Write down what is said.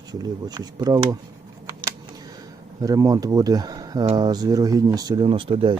Чуть вліво, чуть вправо. Ремонт буде з вірогідністю 99.